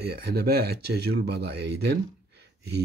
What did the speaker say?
هنا باع التاجر البضائع، إذن.